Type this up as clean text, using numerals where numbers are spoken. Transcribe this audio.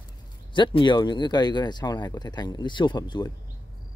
Rất nhiều những cái cây có thể sau này có thể thành những cái siêu phẩm chuối.